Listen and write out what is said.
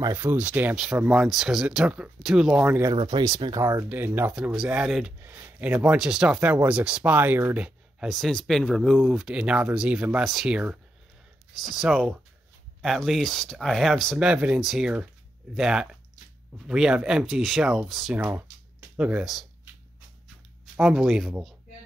My food stamps for months because it took too long to get a replacement card and nothing was added. And a bunch of stuff that was expired has since been removed, and now there's even less here. So at least I have some evidence here that we have empty shelves, you know. Look at this. Unbelievable.